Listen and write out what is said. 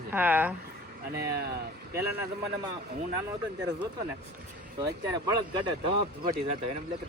હા. અને પહેલાના જમાનામાં હું નાનો હતો ને ત્યારે જોતો ને, તો અત્યારે બળદ ગાડા ધબ ધબટી જતા, એને બદલે.